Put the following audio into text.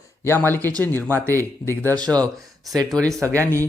या मालिकेचे निर्माते, दिग्दर्शक, सेटवरील सगळ्यांनी.